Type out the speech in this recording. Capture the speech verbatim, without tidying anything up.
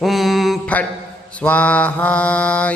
हुं फट् स्वाहा।